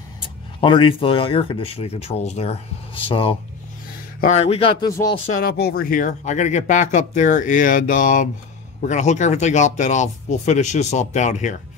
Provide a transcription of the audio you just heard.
Underneath the air conditioning controls there. So, all right, we got this all set up over here. I got to get back up there, and we're going to hook everything up. Then we'll finish this up down here.